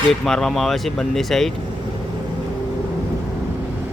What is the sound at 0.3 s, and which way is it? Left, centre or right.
Speech, centre.